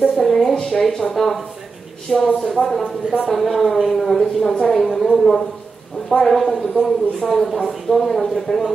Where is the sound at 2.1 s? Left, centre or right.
Left.